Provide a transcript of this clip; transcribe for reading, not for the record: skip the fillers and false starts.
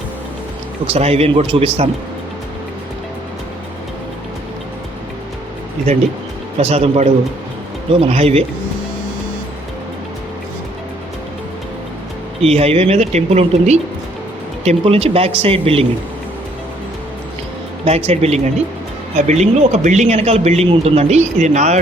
ఒకసారి హైవేని కూడా చూపిస్తాను. ఇదండి ప్రసాదంపాడులో మన హైవే. ఈ హైవే మీద టెంపుల్ ఉంటుంది. టెంపుల్ నుంచి back side building అండి. Back side building అండి. ఆ బిల్డింగ్లో ఒక బిల్డింగ్ వెనకాల బిల్డింగ్ ఉంటుందండి. ఇది నా